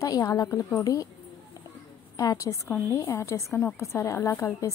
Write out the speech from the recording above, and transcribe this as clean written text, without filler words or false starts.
యాలకుల పొడి యాడ్ చేసుకోండి. యాడ్ చేసుకొని ఒక్కసారి అలా కలిపేసి.